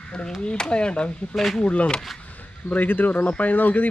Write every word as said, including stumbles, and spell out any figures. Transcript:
ഈ പ്ലേ ഉണ്ടോ, ഈ പ്ലേ കൂടുതലാണ്, ബ്രേക്ക് ഇത്തിരി കുറവാണ്. അപ്പോൾ അതിന് നമുക്ക്.